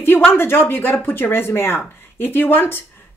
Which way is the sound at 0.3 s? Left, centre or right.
Left.